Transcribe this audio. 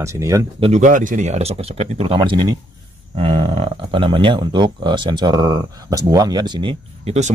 Sini ya. Dan juga di sini ya ada soket-soket ini, terutama di sini nih, apa namanya, untuk sensor gas buang ya di sini. Itu.